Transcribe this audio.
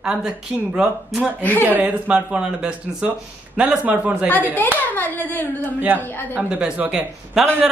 I am the king bro. എനിക്കറിയാം ഏത് smart ഫോണാണ് ബെസ്റ്റ്. സോ നല്ല സ്മാർട്ട് ഫോൺസ് ആയിരിക്കും. I am the best. Okay, നാളെ.